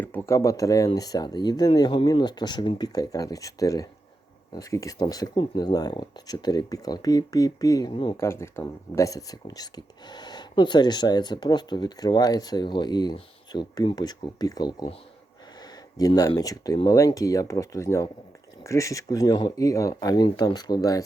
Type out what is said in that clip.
Поки батарея не сяде. Єдиний його мінус, то що він пікає кожних 4, скільки там секунд, не знаю, от 4 пікал, пі, пі, пі, ну, кожних там 10 секунд чи скільки. Ну, це рішається просто, відкривається його і цю пімпочку, пікалку, динамічок той маленький, я просто зняв кришечку з нього, а він там складається.